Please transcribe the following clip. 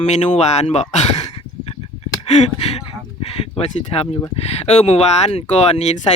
เมนูหวานบ่ ว่าสิทำอยู่บ่ เออ มื้อวานก่อนเห็นใส่